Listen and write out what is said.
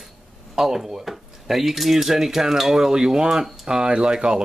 Olive oil. Now you can use any kind of oil you want. I like olive.